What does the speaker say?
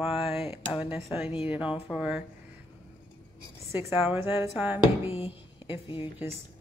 Why I would necessarily need it on for 6 hours at a time. Maybe if you're just